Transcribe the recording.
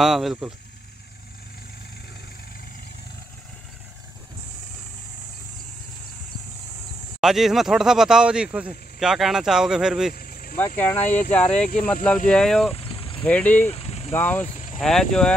हाँ बिल्कुल। हाँ जी, इसमें थोड़ा सा बताओ जी, कुछ क्या कहना चाहोगे फिर भी? मैं कहना ये चाह रहे हैं कि मतलब जो है यो खेड़ी गांव है जो है।